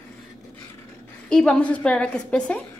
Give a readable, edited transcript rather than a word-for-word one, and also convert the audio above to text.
Y vamos a esperar a que espese.